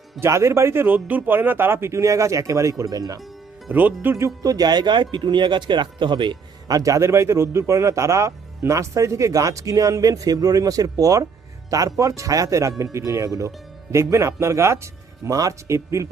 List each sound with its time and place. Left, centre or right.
0.2 s speech: right
3.7 s speech: right
4.4 s speech: right
6.7 s speech: right
15.2 s speech: right
15.6 s speech: right